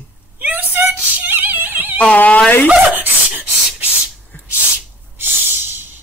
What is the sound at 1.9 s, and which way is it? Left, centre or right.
Speech, left.